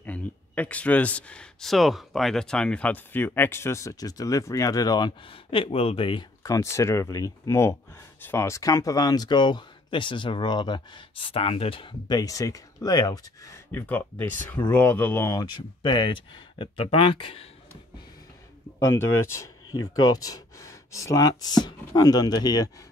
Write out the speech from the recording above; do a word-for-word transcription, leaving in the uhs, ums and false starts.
any extras. So by the time you've had a few extras such as delivery added on, it will be considerably more. As far as camper vans go, this is a rather standard basic layout. You've got this rather large bed at the back. Under it you've got slats, and under here